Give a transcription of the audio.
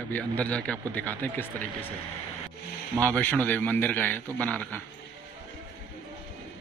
अभी अंदर जाके आपको दिखाते हैं किस तरीके से माँ वैष्णो देवी मंदिर का है तो बना रखा।